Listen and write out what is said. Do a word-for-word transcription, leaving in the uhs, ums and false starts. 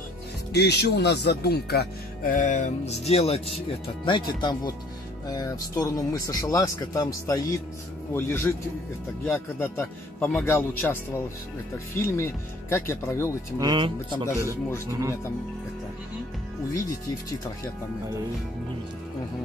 И еще у нас задумка э, сделать этот, знаете, там вот э, в сторону мыса Шаласка там стоит, о, лежит, это, я когда-то помогал, участвовал в, это, в фильме, как я провел этим летом. Вы там даже можете mm-hmm. меня там это, увидеть, и в титрах я там это. Угу.